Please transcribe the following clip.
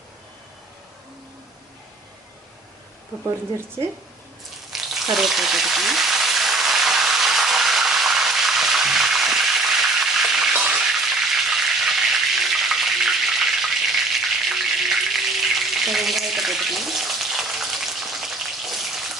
இப்போ பொரிஞ்சிருச்சு. கருவேப்பிலை போட்டுக்கலாம். இப்போ வெங்காயத்தை போட்டுக்கலாம்.